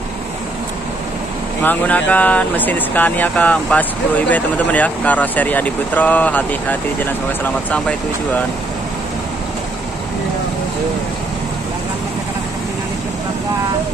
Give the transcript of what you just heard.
Menggunakan mesin Scania K410IB teman-teman ya, karoseri Adi Putro. Hati-hati di jalan, semoga selamat sampai tujuan.